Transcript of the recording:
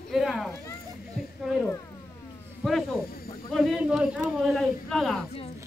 Era pistolero. Por eso, volviendo al tramo de la inflada.